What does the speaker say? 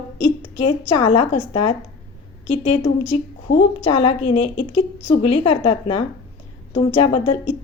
इतके चालाक असतात की ते तुमची खूप चालाकीने इतकी चुगली करतात ना, तुमच्याबद्दल.